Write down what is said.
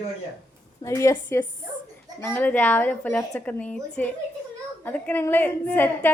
Yes, ഞങ്ങൾ രാവിലെ പുലർച്ചൊക്കെ നീച്ച് അതൊക്കെ ഞങ്ങൾ സെറ്റ്.